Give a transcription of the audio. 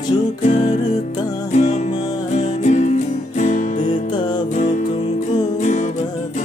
जो करता हमारी देता वो तुमको।